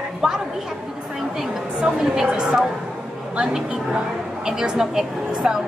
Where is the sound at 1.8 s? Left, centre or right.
Centre.